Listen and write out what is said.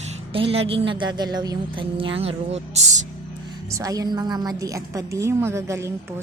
Dahil laging nagagalaw yung kanyang roots. So ayun mga madi at padi, yung magagaling po.